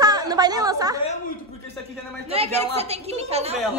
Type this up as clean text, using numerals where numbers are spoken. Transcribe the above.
Não vai nem lançar? É muito, porque isso aqui já não é mais Não é aquele que você tem que imitar, não?